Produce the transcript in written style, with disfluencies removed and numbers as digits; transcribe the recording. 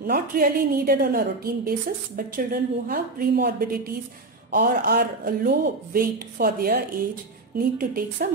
Not really needed on a routine basis, but children who have premorbidities or are low weight for their age need to take some